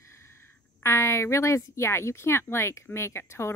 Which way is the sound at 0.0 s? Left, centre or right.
Left.